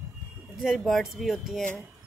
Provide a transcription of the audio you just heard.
इतनी सारी बर्ड्स भी होती हैं।